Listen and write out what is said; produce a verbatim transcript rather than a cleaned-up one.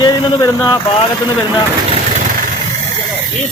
നിന്ന് വരുന്ന ഭാഗത്തു നിന്ന് വരുന്ന ഈ.